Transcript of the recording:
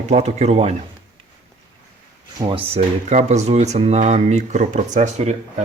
Плату керування. Ось, яка базується на мікропроцесорі.